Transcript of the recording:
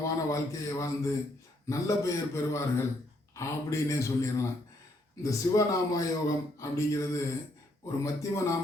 வாழ்க்கையை வாழ்ந்து நல்ல பெயர் பெறுவார்கள் அப்படின்னே சொல்லிடலாம். இந்த சிவநாமா யோகம் அப்படிங்கிறது ஒரு மத்தியம நாம.